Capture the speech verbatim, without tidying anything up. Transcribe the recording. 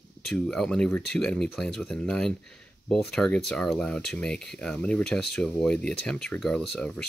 To outmaneuver two enemy planes within nine. Both targets are allowed to make uh, maneuver tests to avoid the attempt, regardless of